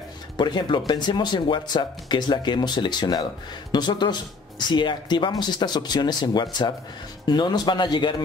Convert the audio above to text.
Por ejemplo, pensemos en WhatsApp, que es la que hemos seleccionado. Nosotros, si activamos estas opciones en WhatsApp, no nos van a llegar